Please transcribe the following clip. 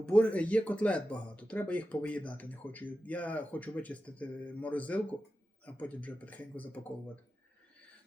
Є котлет багато, треба їх повиїдати. Не хочу. Я хочу вичистити морозилку, а потім вже потихеньку запаковувати.